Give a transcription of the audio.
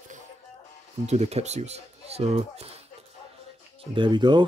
into the capsules. So there we go.